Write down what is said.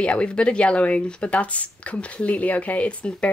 Yeah, we have a bit of yellowing, but that's completely okay. It's